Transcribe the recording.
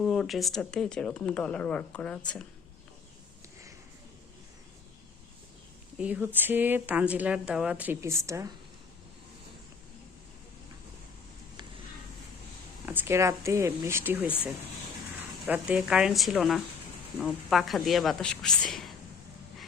পুরো ড্রেসটাতে যেরকম dollar work করা আছে। এই হচ্ছে তানজিলার দেওয়া থ্রি পিসটা। আজকে রাতে বৃষ্টি হয়েছে, রাতে কারেন্ট ছিল না, পাখা দিয়ে বাতাস করছে।